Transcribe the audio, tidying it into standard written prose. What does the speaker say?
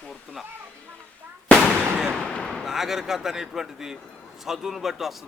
కోరుతున్నా. ఎందుకంటే నాగరికత అనేటువంటిది చదువును బట్టి వస్తుంది.